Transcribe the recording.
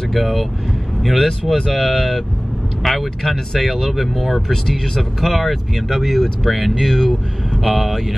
Ago. You know, this was a, I would kind of say, a little bit more prestigious of a car. It's BMW, it's brand new. You